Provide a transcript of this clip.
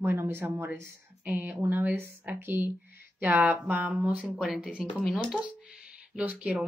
Bueno, mis amores, una vez aquí ya vamos en 45 minutos. Los quiero.